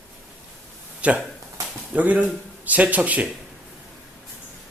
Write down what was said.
자, 여기는 세척실.